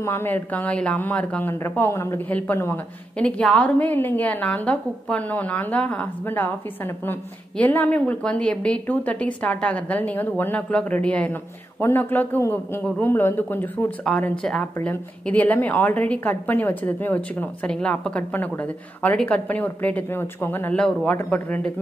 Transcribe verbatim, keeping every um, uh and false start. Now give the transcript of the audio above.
மாமியார் இருக்காங்க இல்லை அம்மா இருக்காங்கன்றப்போ அவங்க நம்மளுக்கு ஹெல்ப் பண்ணுவாங்க. எனக்கு யாருமே இல்லைங்க, நான் தான் குக் பண்ணணும், நான் தான் ஹஸ்பண்டை ஆஃபீஸ் அனுப்பணும், எல்லாமே உங்களுக்கு வந்து எப்படி டூ தேர்ட்டிக்கு ஸ்டார்ட் ஆகிறதால நீங்கள் வந்து ஒன் ஓ கிளாக் ரெடி ஆயிடணும். ஒன் ஓ கிளாக்கு உங்கள் உங்கள் ரூமில் வந்து கொஞ்சம் fruits, orange, apple இது எல்லாமே ஆல்ரெடி கட் பண்ணி வச்சதுமே வச்சுக்கணும், சரிங்களா? அப்போ கட் பண்ணக்கூடாது. ஆல்ரெடி கட் பண்ணி ஒரு பிளேட் எதுவுமே வச்சுக்கோங்க. நல்லா ஒரு வாட்டர் பாட்டில் ரெண்டு.